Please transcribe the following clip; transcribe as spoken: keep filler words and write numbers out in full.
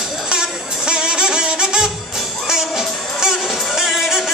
(no speech)